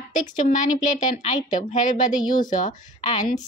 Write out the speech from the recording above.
Haptics to manipulate an item held by the user and